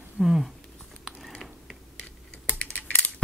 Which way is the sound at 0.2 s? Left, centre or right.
Centre.